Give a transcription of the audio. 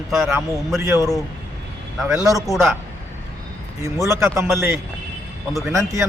ರಾಮು ಉಮ್ಮರಿಗೆಯವರು, ನಾವೆಲ್ಲರೂ ಕೂಡ ಈ ಮೂಲಕ ತಮ್ಮಲ್ಲಿ ಒಂದು ವಿನಂತಿಯನ್ನು.